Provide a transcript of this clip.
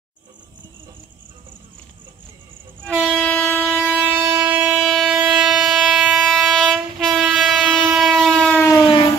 (no speech)